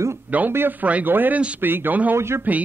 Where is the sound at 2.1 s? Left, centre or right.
Right.